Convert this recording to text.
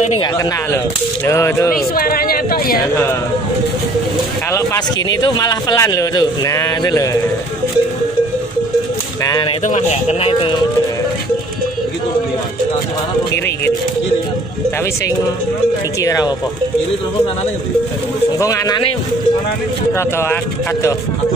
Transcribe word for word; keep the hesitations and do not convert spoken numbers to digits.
Ini nggak kena loh. Loh tuh. Ini suaranya tok ya. Heeh. Kalau pas gini tuh malah pelan loh tuh. Nah, itu loh. Nah, nah itu mah nggak kena itu. Gitu di Mas. Kiri gitu. Kiri. Tapi sing iki ora apa-apa. Kiri terus kanane ngendi? Engko nganane rada adoh.